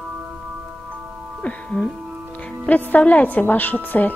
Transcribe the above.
Представляйте вашу цель.